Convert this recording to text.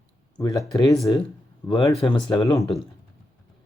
వీళ్ళ craze world famous లెవెల్లో ఉంటుంది.